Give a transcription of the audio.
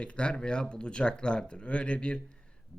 Veya bulacaklardır. Öyle bir